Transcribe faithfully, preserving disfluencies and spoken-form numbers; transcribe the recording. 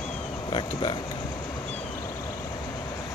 Back to back.